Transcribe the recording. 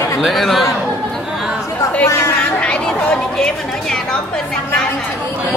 Lễ thôi. Thì nhưng mà anh Hải đi thôi chứ chị em mình ở nhà đón bên đàn trai mà.